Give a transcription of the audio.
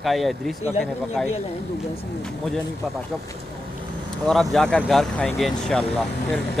पकाई या इदरीस काके ने पकाई, मुझे नहीं पता। चुप। और अब जाकर घर खाएंगे इंशाल्लाह। फिर।